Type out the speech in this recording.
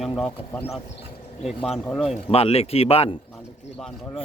ยังดอกกับฟันเอาเลขบ้านเขาเลย บ้านเลขที่บ้าน บ้านเลขที่บ้านเขาเลย